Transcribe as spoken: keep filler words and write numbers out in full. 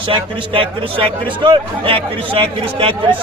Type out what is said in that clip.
একত্রিশ একত্রিশ একত্রিশ একত্রিশ একত্রিশ একত্রিশ।